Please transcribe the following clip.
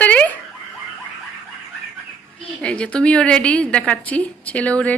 এই যে তুমিও রেডি, দেখাচ্ছি, ছেলেও রেডি।